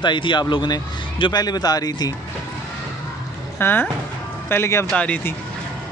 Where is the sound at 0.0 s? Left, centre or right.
Left.